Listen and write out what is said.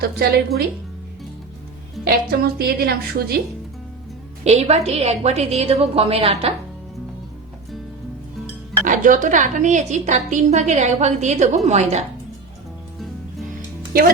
চালের গুঁড়ি, 1 চামচ দিয়ে দিলাম সুজি। এই বাটির এক বাটি দিয়ে দেবো গমের আটা। আর যতটা আটা নিয়েছি তার 3 ভাগের 1 ভাগ দিয়ে দেবো ময়দা। এবার